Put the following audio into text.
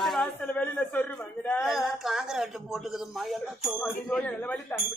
வாசல்ல வெளியில சொல்லுவாங்கடா. எல்லாம் காங்கிரீட் போட்டுக்குதும்மா, எல்லாம் சோறு. ஐயோ, என்னால வலி தாங்க.